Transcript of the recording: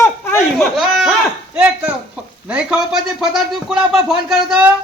આ હિંમત. હા. એક નહીં ખબર પડતી ફટાફટ કોના પર ફોન કર્યો તો?